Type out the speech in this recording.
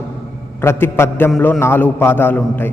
ప్రతి పద్యంలో 4 పాదాలు ఉంటాయి.